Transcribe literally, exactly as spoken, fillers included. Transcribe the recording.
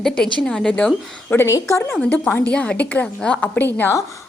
Tension ஆனதும் உடனே கருணா வந்து பாண்டியா அடிக்கிறாங்க. அப்படின்னா.